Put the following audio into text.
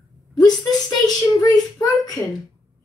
Was the station roof broken?